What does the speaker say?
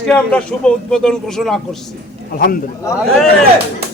আমরা শুভ উদ্বোধন ঘোষণা করছি। আলহামদুলিল্লাহ।